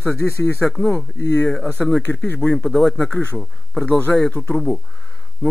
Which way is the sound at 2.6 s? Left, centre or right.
Centre.